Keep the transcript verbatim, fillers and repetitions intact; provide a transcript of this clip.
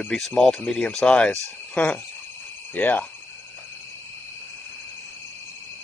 Be small to medium size. Yeah.